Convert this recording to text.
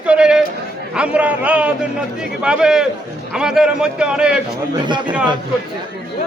করে আমরা রাজনৈতিকভাবে আমাদের মধ্যে অনেক শূন্যতা বিরাজ করছে।